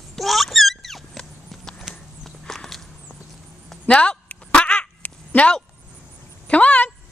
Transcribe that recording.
No. No. Come on.